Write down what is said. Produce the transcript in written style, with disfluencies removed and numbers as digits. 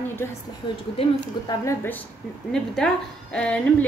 جهزت الحوايج قدامي فوق الطابله باش نبدا نملي.